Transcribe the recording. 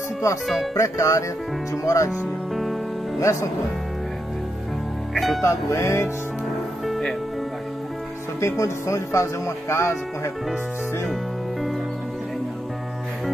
Situação precária de moradia. Não é, São Antônio? O senhor está doente? É, bastante. O senhor tem condições de fazer uma casa com recurso seu? Não tem não.